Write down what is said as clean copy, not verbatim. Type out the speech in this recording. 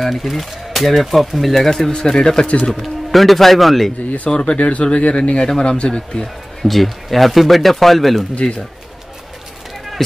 लगाने के लिए। यह भी आपको मिल जाएगा, सिर्फ इसका रेट है 25 रुपये, 25 ओनली। जी, ये 100 रुपये 150 रुपये की रनिंग आइटम आराम से बिकती है। जी, happy birthday foil balloon. जी सर।